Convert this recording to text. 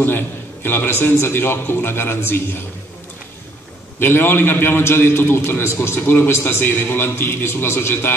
Che la presenza di Rocco una garanzia. Dell'Eolica abbiamo già detto tutto nelle scorse, pure questa sera, i volantini sulla società.